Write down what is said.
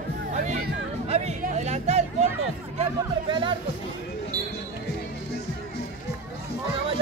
Avi, Avi, adelanta el corto. Si se queda corto, le pega el arco. Sí.